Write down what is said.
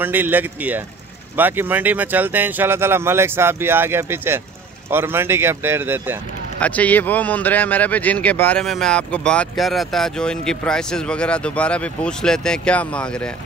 मंडी लगती है। बाकी मंडी में चलते हैं इंशाअल्लाह ताला। मलिक साहब भी आ गए पीछे और मंडी के अपडेट देते हैं। अच्छा, ये वो मुंदरे हैं मेरे भी जिनके बारे में मैं आपको बात कर रहा था, जो इनकी प्राइसेस वगैरह दोबारा भी पूछ लेते हैं क्या मांग रहे हैं।